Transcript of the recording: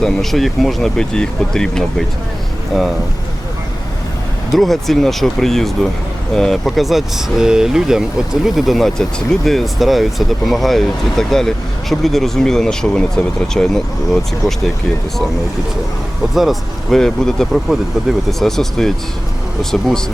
Саме, що їх можна бити, їх потрібно бити. Друга ціль нашого приїзду — показати людям, от люди донатять, люди стараються, допомагають і так далі, щоб люди розуміли, на що вони це витрачають, на ці кошти, які те саме, які це. От зараз ви будете проходити, подивитеся, ось стоїть ось бус.